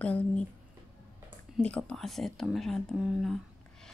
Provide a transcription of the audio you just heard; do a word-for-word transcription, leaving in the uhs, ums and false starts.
Meet. Hindi ko pa kasi ito masyadong na.